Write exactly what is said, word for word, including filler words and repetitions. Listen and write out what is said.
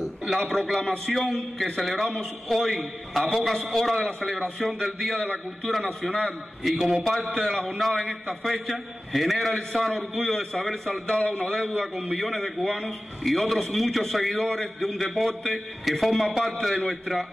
La proclamación que celebramos hoy, a pocas horas de la celebración del Día de la Cultura Nacional y como parte de la jornada en esta fecha, genera el sano orgullo de saber saldada una deuda con millones de cubanos y otros muchos seguidores de un deporte que forma parte de nuestra